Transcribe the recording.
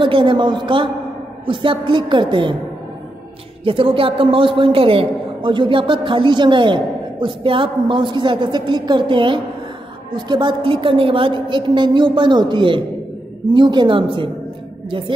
कहना है माउस का, उससे आप क्लिक करते हैं। जैसे वो कि आपका माउस पॉइंटर है और जो भी आपका खाली जगह है उस पर आप माउस की सहायता से क्लिक करते हैं। उसके बाद क्लिक करने के बाद एक मेन्यू ओपन होती है न्यू के नाम से। जैसे।